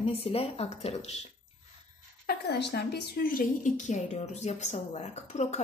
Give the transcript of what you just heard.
Nesile aktarılır. Arkadaşlar biz hücreyi ikiye ayırıyoruz yapısal olarak.